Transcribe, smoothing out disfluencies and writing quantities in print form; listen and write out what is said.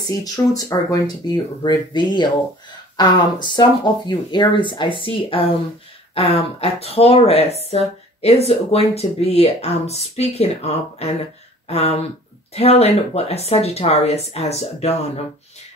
See truths are going to be revealed. Some of you Aries, I see a Taurus is going to be speaking up and telling what a Sagittarius has done.